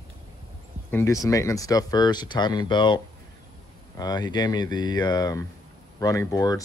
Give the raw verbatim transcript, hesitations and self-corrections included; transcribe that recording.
Gonna do some maintenance stuff first, a timing belt. Uh, he gave me the um, running boards.